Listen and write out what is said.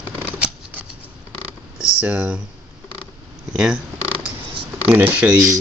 So, yeah, I'm gonna show you